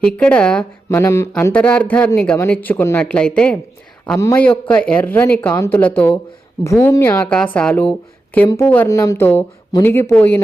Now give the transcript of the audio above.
ఇక్కడ మనం అంతరార్థాన్ని గమనించుకున్నట్లయితే అమ్మ యొక్క ఎర్రని కాంతులతో భూమి ఆకాశాలు కెంపు వర్ణంతో మునిగిపోయిన.